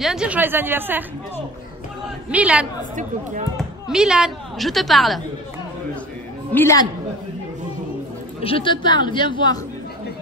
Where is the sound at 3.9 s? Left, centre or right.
Centre.